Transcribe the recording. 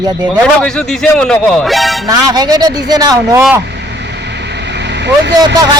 দে। পকেটো কিছু দিছে মনে কর। না, প্যাকেটে দিছে না, হুনো। ওই যে ওটা।